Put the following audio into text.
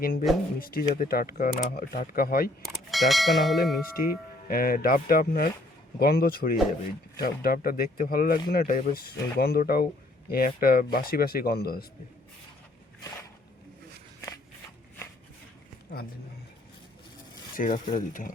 কিনবেন মিষ্টি যাতে টাটকা না টাটকা হয়। টাটকা না হলে মিষ্টি ডাবটা আপনার গন্ধ ছড়িয়ে যাবে, ডাবটা দেখতে ভালো লাগবে না, ডাবের গন্ধটাও একটা বাসি বাসি গন্ধ আসবে। আর চেরা ফেরা দিতে হবে।